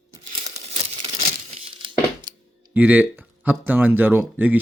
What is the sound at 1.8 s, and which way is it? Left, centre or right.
Tearing, right.